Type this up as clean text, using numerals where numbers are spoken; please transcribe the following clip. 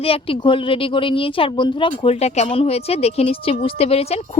দিয়ে একটি ঘোল রেডি করে নিয়েছি। আর বন্ধুরা, ঘোলটা কেমন হয়েছে দেখে নিশ্চয়ই বুঝতে পেরেছেন। খুব